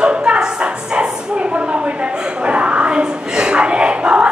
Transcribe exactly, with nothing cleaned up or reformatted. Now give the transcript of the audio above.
तुमकां सक्सेसफूल करता पळयता. आयज आनी एक.